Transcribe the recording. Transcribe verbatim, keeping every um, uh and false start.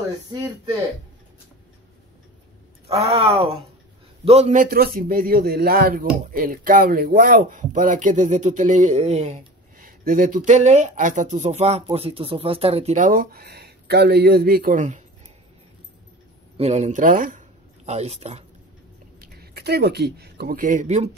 Decirte. ¡Wow! Dos metros y medio de largo el cable. ¡Wow! Para que desde tu tele, eh, desde tu tele hasta tu sofá, por si tu sofá está retirado, cable U S B con, mira la entrada, ahí está. ¿Qué traigo aquí? Como que vi un